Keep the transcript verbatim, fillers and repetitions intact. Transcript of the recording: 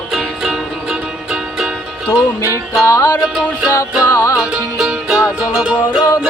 কিছু। তুমি কার পোষা পাখি, কাজল বরণ।